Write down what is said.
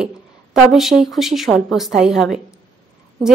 তবে সেই খুশি স্বল্পস্থায়ী হবে।